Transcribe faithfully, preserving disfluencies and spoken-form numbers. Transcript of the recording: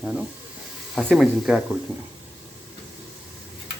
ನಾನು ಹಸಿಮೆಣಸಿನ್ಕಾಯಿ ಹಾಕ್ಕೊಳ್ತೀನಿ.